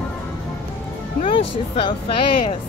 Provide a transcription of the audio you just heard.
No, she's so fast.